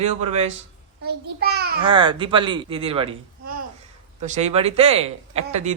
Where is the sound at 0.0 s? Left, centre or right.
Centre.